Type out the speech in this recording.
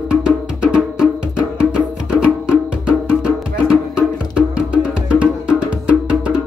(no speech)